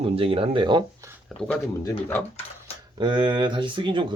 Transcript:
문제긴 한데요. 자, 똑같은 문제입니다. 다시 쓰긴 좀.